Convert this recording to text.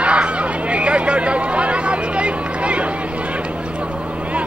Go, go, go. No, no, no, Steve, Steve.